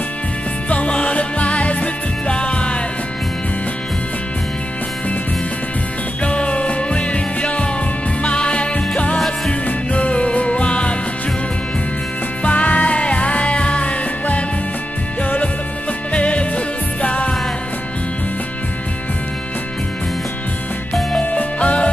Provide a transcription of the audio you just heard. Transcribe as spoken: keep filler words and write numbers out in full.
Someone advised me to die. Blowing your mind, 'cause you know what you find when you look up into the sky.